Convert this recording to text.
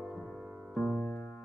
(no speech)